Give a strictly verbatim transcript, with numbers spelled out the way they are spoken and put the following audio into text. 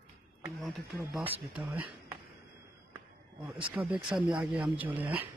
वहाँ पे पूरा बांस बैठा हुआ है। और इसका बैक साइड में आगे हम जो ले आए।